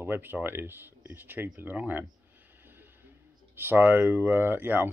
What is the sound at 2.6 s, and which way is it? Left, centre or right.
Music, right.